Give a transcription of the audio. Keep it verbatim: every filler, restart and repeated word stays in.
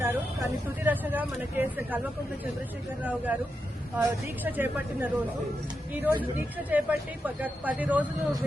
కానీ తుది దశగా మన కేసు కల్వకుంట్ల చంద్రశేఖరరావు గారు ఆ, దీక్ష చేపట్టిన రోజు. ఈ రోజు దీక్ష చేపట్టి ప- గత పది రోజులు.